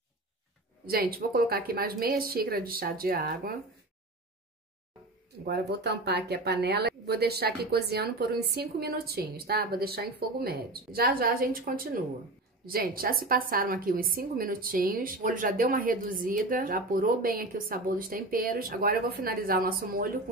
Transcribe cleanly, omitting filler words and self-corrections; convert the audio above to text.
Gente, vou colocar aqui mais meia xícara de chá de água. Agora eu vou tampar aqui a panela, vou deixar aqui cozinhando por uns 5 minutinhos, tá? Vou deixar em fogo médio. Já já a gente continua. Gente, já se passaram aqui uns 5 minutinhos, o molho já deu uma reduzida, já apurou bem aqui o sabor dos temperos. Agora eu vou finalizar o nosso molho com